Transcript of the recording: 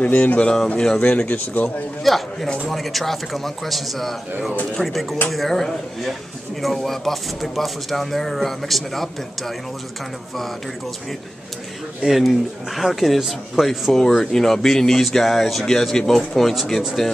It in, but you know, Evander gets the goal. Yeah, you know, we want to get traffic on Lundqvist. He's a pretty big goalie there, and you know, Big Buff was down there mixing it up, and you know, those are the kind of dirty goals we need. And how can this play forward? You know, beating these guys, you guys get both points against them.